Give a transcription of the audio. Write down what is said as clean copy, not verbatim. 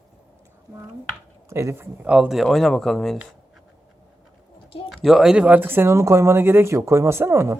Tamam. Elif aldı ya. Oyna bakalım Elif. Yo Elif, artık sen onu koymana gerek yok. Koymasana onu.